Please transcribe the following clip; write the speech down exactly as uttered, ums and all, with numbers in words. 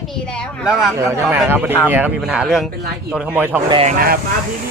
มีแล้ว แล้ว เออช่างแม่ครับพอดีเฮียก็มีปัญหาเรื่องโดนขโมยทองแดงนะครับ